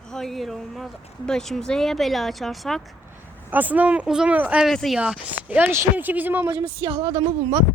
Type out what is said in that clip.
Hayır, olmaz. Başımıza ya bela açarsak? Aslında o zaman evet ya. Yani şimdiki bizim amacımız siyahlı adamı bulmak.